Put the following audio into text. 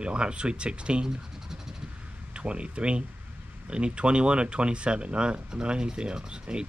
We don't have sweet 16. 23. I need 21 or 27, not anything else. 8.